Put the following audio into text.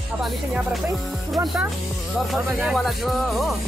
अब हामी चाहिँ यहाँबाट चाहिँ तुरन्त घर फर्किनेवाला छ हो।